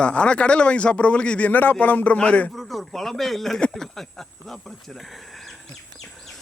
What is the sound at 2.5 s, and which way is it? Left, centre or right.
Speech, centre.